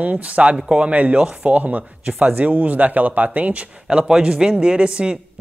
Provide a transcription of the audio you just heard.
Sabe qual a melhor forma de fazer o uso daquela patente, ela pode vender esse